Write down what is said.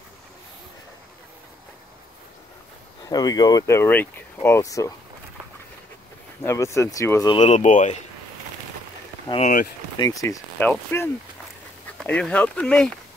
Here we go with the rake also. Ever since he was a little boy. I don't know if he thinks he's helping. Are you helping me?